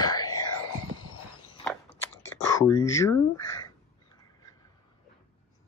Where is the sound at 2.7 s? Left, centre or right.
Centre.